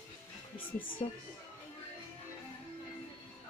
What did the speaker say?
Christmas stuff.